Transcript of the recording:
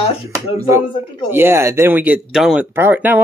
Yeah, then we get done with power. Now.